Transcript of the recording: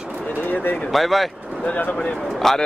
ये देख। Bye bye. अरे।